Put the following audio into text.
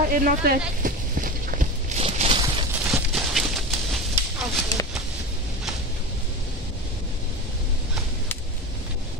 Jednotek.